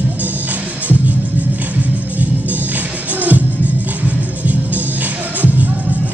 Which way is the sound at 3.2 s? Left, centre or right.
Right.